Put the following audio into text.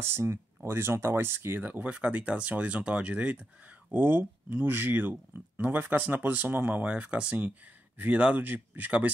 Assim, horizontal à esquerda, ou vai ficar deitado assim, horizontal à direita, ou no giro, não vai ficar assim na posição normal, vai ficar assim, virado de cabeça.